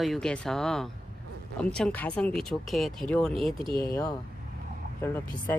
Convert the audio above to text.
육에서 엄청 가성비 좋게 데려온 애들이에요. 별로 비싸.